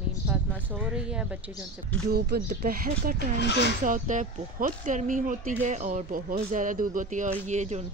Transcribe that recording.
फातिमा सो रही है, बच्चे जो उनसे धूप दोपहर का टाइम जो सा होता है बहुत गर्मी होती है और बहुत ज़्यादा धूप होती है। और ये जो।